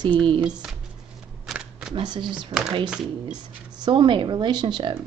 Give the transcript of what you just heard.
Pisces. Messages for Pisces. Soulmate relationship.